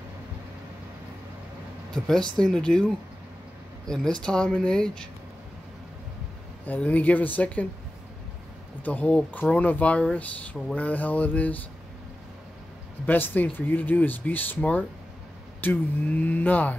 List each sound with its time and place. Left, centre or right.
1.9 s speech: centre
6.6 s speech: left
8.8 s speech: left
13.0 s speech: left